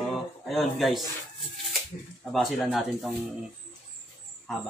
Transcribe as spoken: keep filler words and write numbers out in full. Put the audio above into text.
So, ayun guys. Tabasin lang natin tong haba.